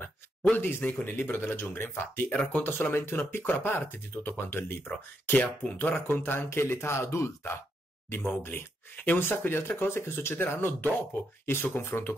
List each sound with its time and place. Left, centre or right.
0.0 s a sound: left
1.0 s speech: left
2.2 s speech: centre
2.6 s speech: left
5.3 s speech: left